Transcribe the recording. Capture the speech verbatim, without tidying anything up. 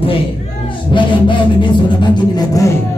Wale ambao wamemezwa na bangi niletee.